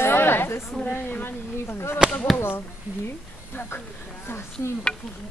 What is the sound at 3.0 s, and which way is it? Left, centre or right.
A woman's voice, left.